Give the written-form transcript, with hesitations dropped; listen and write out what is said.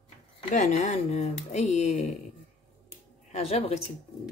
بنان، باي حاجة بغيتي.